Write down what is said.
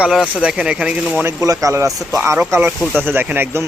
Colour আছে দেখেন, এখানে কিন্তু অনেকগুলো কালার আছে। তো আরো কালার খুলতেছে দেখেন, একদম।